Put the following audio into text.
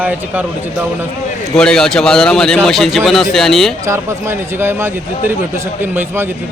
गायाची कारोडीची दावण असते. घोडेगावच्या बाजारामध्ये म्हशींची पण असते आणि 4-5 महिन्याची गाय मागितली तरी भेटू शकते आणि म्हैस मागितली.